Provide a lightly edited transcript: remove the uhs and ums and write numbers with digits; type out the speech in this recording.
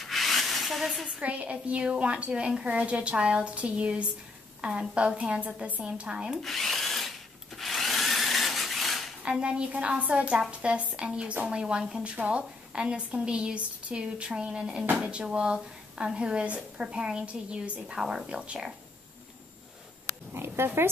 So this is great if you want to encourage a child to use both hands at the same time. And then you can also adapt this and use only one control, and this can be used to train an individual who is preparing to use a power wheelchair. All right, the first